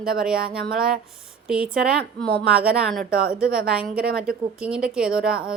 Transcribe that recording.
എന്താ പറയുക, നമ്മളെ ടീച്ചറെ മകനാണ് കേട്ടോ. ഇത് ഭയങ്കര മറ്റേ കുക്കിങ്ങിന്റെ ഒക്കെ ഏതോ ഒരു.